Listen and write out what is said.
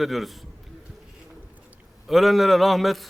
Ediyoruz. Ölenlere rahmet,